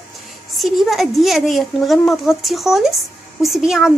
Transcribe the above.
سيبيه بقى الدقيقة ديت من غير ما تغطيه خالص، وسيبيه على.